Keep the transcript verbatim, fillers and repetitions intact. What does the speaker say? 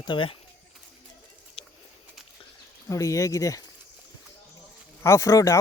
ಇರ್ತವೆ. ನೋಡಿ ಹೇಗಿದೆ ಆಫ್ ರೋಡ್.